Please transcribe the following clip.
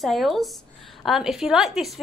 Sales. If you like this